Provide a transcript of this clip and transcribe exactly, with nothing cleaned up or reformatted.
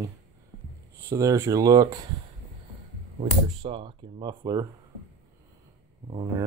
So there's your look with your sock, your muffler on there.